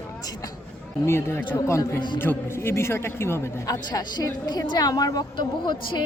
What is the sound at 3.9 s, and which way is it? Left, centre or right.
A woman's voice, left.